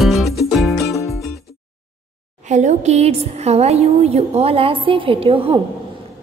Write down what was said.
Hello kids, how are you? You all are safe at your home.